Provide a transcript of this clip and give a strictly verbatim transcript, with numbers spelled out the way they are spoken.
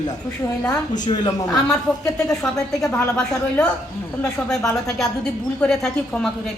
খুশি হইলাম। খুশি হইলাম মামা। আমার পক্ষের থেকে সবার থেকে ভালোবাসা রইলো। তোমরা সবাই ভালো থাকে, আর যদি ভুল করে থাকি ক্ষমা করে।